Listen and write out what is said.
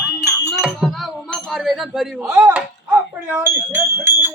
அந்த அம்மா பாதா உமா பார்வை தான் பெரியவங்க. அப்படி ஆதிசேஷனுடைய.